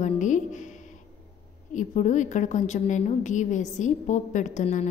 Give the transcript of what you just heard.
అండి. ఇప్పుడు ఇక్కడ కొంచెం నేను గీ వేసి పోపు పెడుతున్నాను.